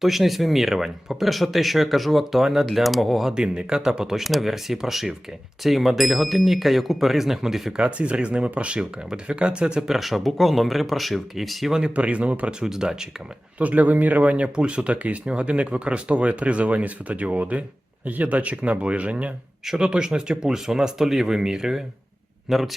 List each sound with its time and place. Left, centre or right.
0.0 s speech: centre
3.3 s speech: centre
4.2 s speech: centre
7.8 s speech: right
9.9 s speech: centre
11.9 s speech: right
12.5 s speech: centre
13.6 s speech: right; by 22.7 s centre